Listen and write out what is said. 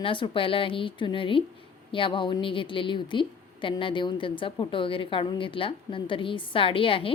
50 रुपयाला ही चुनरी या भाऊंनी घेतलेली होती. त्यांना देऊन त्यांचा फोटो वगैरे काढून घेतला. नंतर ही साडी आहे.